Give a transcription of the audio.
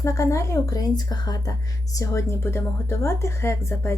На каналі Українська хата. Сьогодні будемо готувати хек.